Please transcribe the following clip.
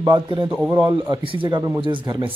बात करें तो ओवरऑल किसी जगह पे मुझे इस घर में।